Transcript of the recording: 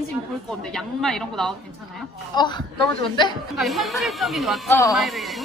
지금 볼 거 없는데 양말 이런 거 나와도 괜찮아요? 어, 너무 좋은데? 그러니까 현실적인 What's in my bag.